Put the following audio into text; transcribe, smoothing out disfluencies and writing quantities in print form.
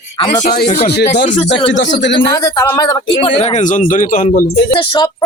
আমরা তাই শিশু ছিল, ধর ব্যক্তি দর্শকদের মারা যেত, আমার মা কি করতাম? রাখেন, জন ধরি তখন বলেন। সব।